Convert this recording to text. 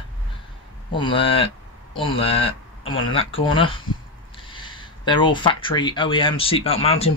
One there, one there, and one in that corner. They're all factory OEM seatbelt mounting